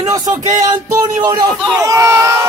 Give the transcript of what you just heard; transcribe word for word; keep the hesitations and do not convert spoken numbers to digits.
No que Antonio Orozco.